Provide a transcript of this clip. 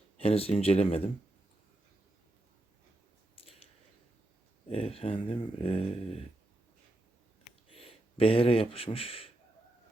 Henüz incelemedim. Efendim, behere yapışmış.